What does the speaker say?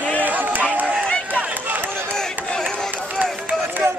Put him in. Put him on the fence.